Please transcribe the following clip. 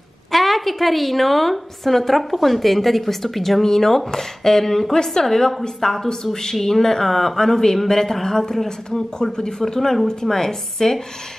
Che carino! Sono troppo contenta di questo pigiamino. Questo l'avevo acquistato su Shein a novembre, tra l'altro era stato un colpo di fortuna l'ultima S.